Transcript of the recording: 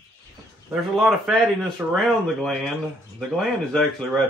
There's a lot of fattiness around the gland. The gland is actually right